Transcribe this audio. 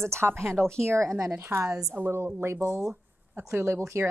A top handle here, and then it has a little label, a clear label here.